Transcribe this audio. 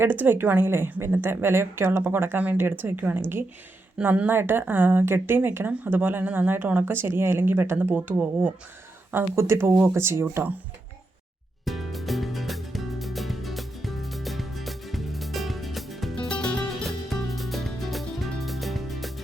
എടുത്ത് വെക്കുവാണെങ്കിലേ, പിന്നത്തെ വിലയൊക്കെ ഉള്ളപ്പോൾ കൊടുക്കാൻ വേണ്ടി എടുത്ത് വെക്കുവാണെങ്കിൽ നന്നായിട്ട് കെട്ടിയും വെക്കണം. അതുപോലെ തന്നെ നന്നായിട്ട് ഉണക്കം ശരിയായില്ലെങ്കിൽ പെട്ടെന്ന് പൂത്തു പോവുകയോ കുത്തിപ്പോവുകയോ ഒക്കെ ചെയ്യും കേട്ടോ.